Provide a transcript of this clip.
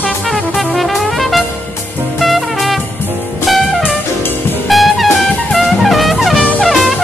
(no speech)